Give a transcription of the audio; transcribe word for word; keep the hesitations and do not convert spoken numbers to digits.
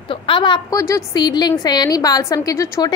तो अब आपको जो सीडलिंग्स हैं यानी बालसम के जो छोटे